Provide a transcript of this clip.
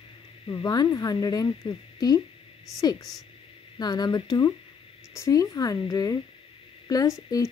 156. Now number 2, 300 plus